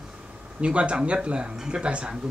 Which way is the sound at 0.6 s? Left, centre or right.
Right.